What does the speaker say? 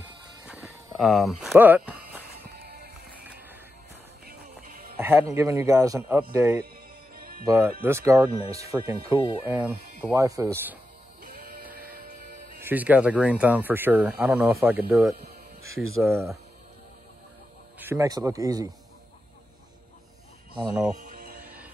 But I hadn't given you guys an update, but this garden is freaking cool. And the wife is, she's got the green thumb for sure. I don't know if I could do it. She makes it look easy. I don't know.